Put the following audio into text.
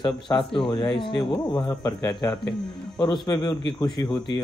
सब साथ में हो जाए, इसलिए वो वहाँ पर जाते हैं और उसमें भी उनकी खुशी होती है।